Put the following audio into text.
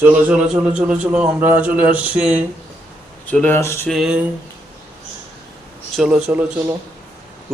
চলো চলো চলো চলো চলো, আমরা চলে আসছি, চলে আসছি, চলো চলো চলো।